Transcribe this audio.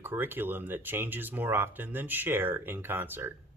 Curriculum that changes more often than Cher in concert.